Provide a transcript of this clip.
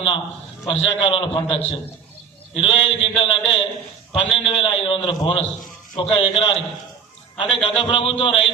వర్షాకాలంలో పంట వచ్చింది. 25 క్వింటాలు అంటే 12,500 బోనస్ ఒక ఎకరానికి. అంటే గత ప్రభుత్వం రైతు.